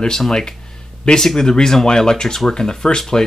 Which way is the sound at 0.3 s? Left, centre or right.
Centre.